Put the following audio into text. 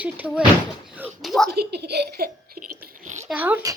Towards it. What?